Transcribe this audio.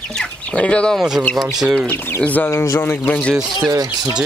No i wiadomo, że wam się zalężonych będzie z te